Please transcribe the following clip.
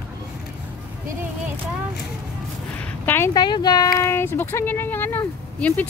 Pwede nga isa. Kain tayo, guys. Buksan niyo na yung ano, yung pizza.